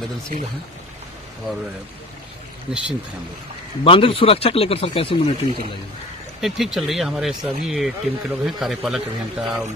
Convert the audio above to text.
संवेदनशील हैं और निश्चिंत हैं हम लोग। बांध की सुरक्षा को लेकर सर कैसे मॉनिटरिंग चल रही है? ठीक चल रही है। हमारे सभी टीम के लोग हैं, कार्यपालक अभियंता,